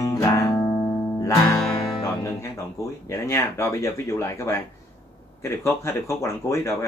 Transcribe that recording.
la la, rồi ngưng hát đoạn cuối vậy đó nha. Rồi bây giờ ví dụ lại các bạn, cái điệp khúc, hết điệp khúc qua đoạn cuối rồi.